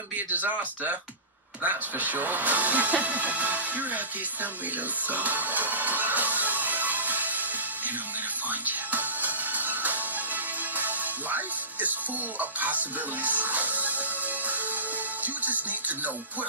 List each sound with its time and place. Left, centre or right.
0.3 s speech: right
5.0 s music: right
12.4 s speech: right
15.2 s music: right